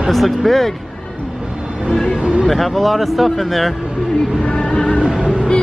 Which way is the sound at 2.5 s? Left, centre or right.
Centre.